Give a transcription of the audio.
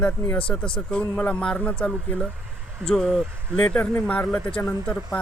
नाही, असं तसं करून मला मारणं चालू केलं. जो लेटरने मारलं, त्याच्यानंतर.